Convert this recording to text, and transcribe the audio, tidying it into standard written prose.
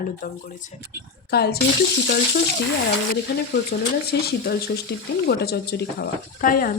আলুর দম করেছে। কাল যেহেতু শীতল ষষ্ঠী, আর আমাদের এখানে প্রচলন আছে শীতল ষষ্ঠীর দিন গোটা চচ্চড়ি খাওয়া, তাই আমি।